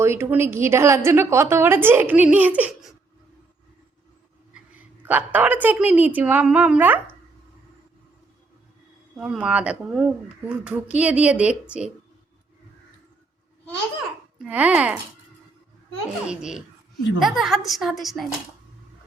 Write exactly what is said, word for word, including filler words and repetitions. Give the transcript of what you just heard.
ওইটুকুনি ঘি ঢালার জন্য কত বড় ছেঁকনি নিয়েছি, কত বড় ছেঁকনি নিয়েছি মাম্মা আমরা। আমার মা দেখো মুখ ঢুকিয়ে দিয়ে দেখছে। হ্যাঁ, এই যে দাদা, হাত দিস না, হাত দিস না, এই দেখো।